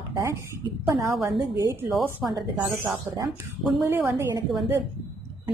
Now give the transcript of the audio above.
சாப்பிட்டேன். இப்போ நான் வந்து வெயிட் லாஸ் பண்ணுறதுக்காக சாப்பிட்றேன். உண்மையிலேயே வந்து எனக்கு வந்து.